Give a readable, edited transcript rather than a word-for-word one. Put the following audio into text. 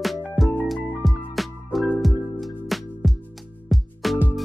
(no speech)